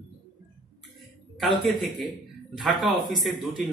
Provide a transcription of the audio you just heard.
কালকে থেকে ঢাকা অফিসে দুটি।